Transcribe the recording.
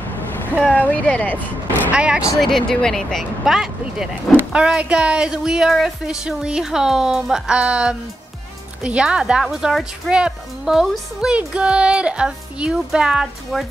We did it. I actually didn't do anything, but we did it. All right, guys, we are officially home. Yeah, that was our trip. Mostly good, a few bad towards